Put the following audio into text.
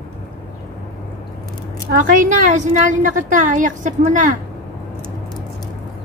Okay na, sinali na kita. I-accept mo na.